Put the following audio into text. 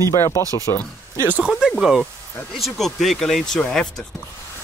Niet bij jou passen of zo. Ja, is toch gewoon dik, bro? Het is ook wel dik, alleen het is zo heftig toch?